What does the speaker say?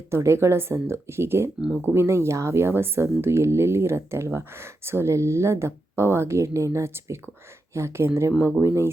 ತೊಡೆಗಳ ಸಂದು, ಹೀಗೆ ಮಗುವಿನ ಯಾವ್ಯಾವ ಸಂದು ಎಲ್ಲೆಲ್ಲಿ ಇರುತ್ತೆ ಅಲ್ವಾ, ಸೊ ಅಲ್ಲೆಲ್ಲ ದಪ್ಪವಾಗಿ ಎಣ್ಣೆಯನ್ನು ಹಚ್ಚಬೇಕು. ಯಾಕೆಂದರೆ ಮಗುವಿನ ಈ